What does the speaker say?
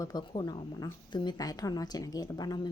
ဖီခိၣ်နီၤမ့ၢ်နီၤ. သုမ့ၢ်သးဟဲထီၣ်နီတစဲးနာ်က့ တဘၣ်နီတမံၤ